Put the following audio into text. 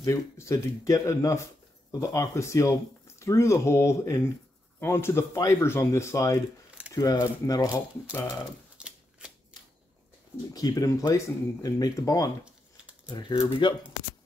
They said to get enough of the Aquaseal through the hole and onto the fibers on this side to and that'll help keep it in place and make the bond. So here we go.